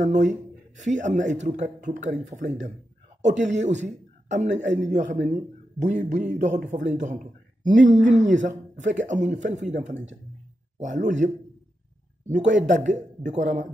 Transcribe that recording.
A noyyi fii am na ay troupekat yi foofu lañ dem. Hôtelier aussi am nañ ay nit ñoo xam ne nii bu ñuy doxantu foofu la ñuy doxantu. Nit ñun ñii sax bu fekkee amuñu fenn fu ñu dem fa nañ jëm. Waaw, loolu yëpp ñu koy dagg di ko.